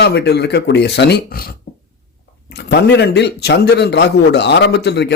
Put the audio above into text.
வீட்டில் இருக்கக்கூடிய சனி, 12இல் சந்திரன் ராகுவோடு ஆரம்பத்தில் இருக்கிற.